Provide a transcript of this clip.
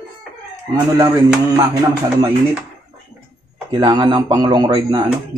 Ang ano lang rin, yung makina masyado mainit. Kailangan ng pang long ride na ano.